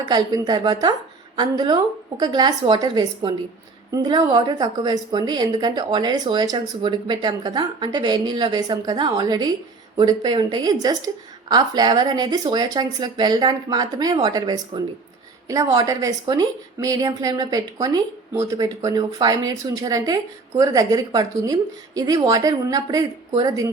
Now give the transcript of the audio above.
కలిపిన తర్వాత అందులో ఒక గ్లాస్ వాటర్ వేసుకోండి. ఇందులో వాటర్ తక్కువ వేసుకోండి, ఎందుకంటే already soya chunks ఉడకబెట్టాం కదా, అంటే వేడి నీళ్ళలో వేసాం కదా, ఆల్రెడీ ఉడికిపోయి ఉంటాయి. జస్ట్ ఆ ఫ్లేవర్ అనేది సోయా చంక్స్లోకి వెళ్ళడానికి మాత్రమే వాటర్ వేసుకోండి. ఇలా వాటర్ వేసుకొని మీడియం ఫ్లేమ్లో పెట్టుకొని మూత పెట్టుకొని ఒక 5 మినిట్స్ ఉంచారంటే కూర దగ్గరికి పడుతుంది. ఇది వాటర్ ఉన్నప్పుడే కూర.